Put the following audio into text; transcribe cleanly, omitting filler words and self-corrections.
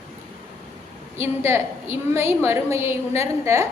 இந்த இம்மை மறுமையை உணர்ந்த.